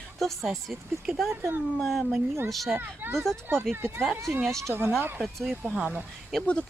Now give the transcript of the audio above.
То Всесвіт підкидатиме мені лише додаткові підтвердження, що вона працює погано. Я буду.